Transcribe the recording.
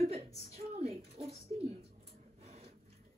But Charlie or Steve.